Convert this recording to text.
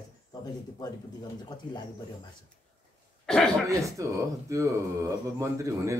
तपाईँले त्यो परिपूर्ति गर्नु चाहिँ कति लागि परिरहनु भएको छ? अब यस्तो हो, त्यो अब मन्त्री हुने।